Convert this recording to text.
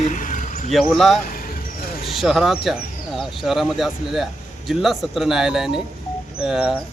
येवला शहरामध्ये असलेल्या जिल्हा सत्र न्यायालयाने.